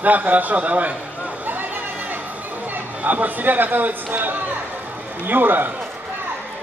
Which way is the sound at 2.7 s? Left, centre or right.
Right.